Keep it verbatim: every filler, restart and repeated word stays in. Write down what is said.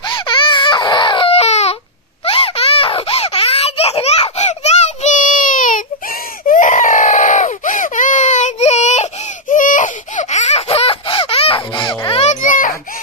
Oh, enggak kan?